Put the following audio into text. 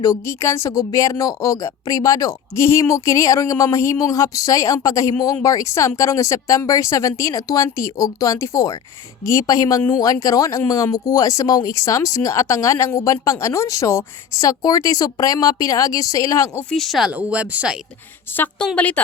Gikan sa gobyerno og pribado. Gihimo kini aron nga mamahimong hapsay ang pagahimuong bar exam karon nga September 17, 20 ug 24. Gipahimangnuan karon ang mga mukuha sa maong exams nga atangan ang uban pang anunsyo sa Korte Suprema pinaagi sa ilahang official website. Saktong balita.